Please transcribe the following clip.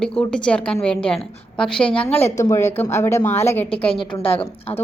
കൂട്ടിച്ചേർക്കാൻ വേണ്ടിയാണ്. പക്ഷേ ഞങ്ങൾ എത്തുമ്പോഴേക്കും അവിടെ മാല കെട്ടിക്കഴിഞ്ഞിട്ടുണ്ടാകും.